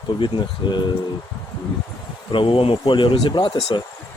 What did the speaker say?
Відповідних правовому полі розібратися.